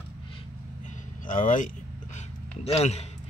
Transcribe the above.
All right, then.